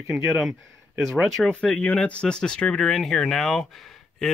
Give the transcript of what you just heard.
You can get them as retrofit units. This distributor in here now